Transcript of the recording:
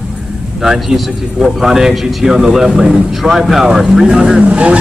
1964 Pontiac GTO in the left lane. Tri-Power, 340.